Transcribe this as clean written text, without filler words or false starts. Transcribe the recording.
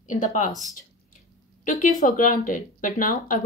In the past. Took you for granted, but now I